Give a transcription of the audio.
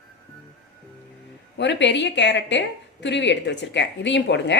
ஒரு பெரிய கேரட்டு துருவி எடுத்து வச்சுருக்கேன், இதையும் போடுங்க.